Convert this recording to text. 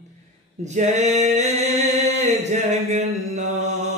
Jai Jagannath.